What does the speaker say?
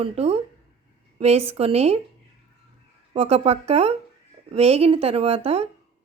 వేసుకొని ఒక పక్క వేగిన తర్వాత.